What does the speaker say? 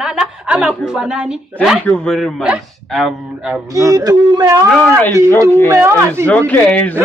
Ama kufanani. Thank you very much. I've Kitu umeoa, No, it's kitu okay. It's umeoa si okay. It's